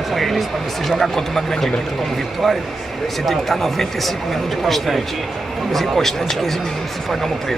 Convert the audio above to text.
Com eles, para você jogar contra uma grande equipe como Vitória, você tem que estar 95 minutos constante. Fomos inconstante 15 minutos e pagamos o preço.